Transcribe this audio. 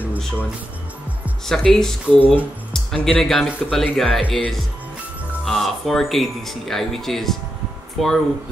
Resolution. Sa case ko, ang ginagamit ko talaga is 4K DCI, which is 4.